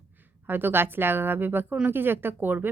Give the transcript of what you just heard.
হয়তো গাছ লাগাবে বা কোনো কিছু একটা করবে।